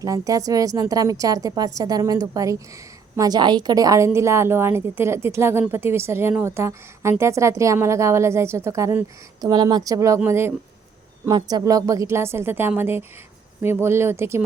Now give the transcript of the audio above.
आणि त्याच वेळेस नंतर आम्ही 4 ते 5च्या दरम्यान दुपारी माझ्या आईकडे आळंदीला आलो आणि तिथला गणपती विसर्जन होता. आणि त्याच रात्री आम्हाला गावाला जायचं होतं, कारण तुम्हाला मागच्या ब्लॉगमध्ये, मागचा ब्लॉग बघितला असेल तर त्यामध्ये मी बोलले होते की.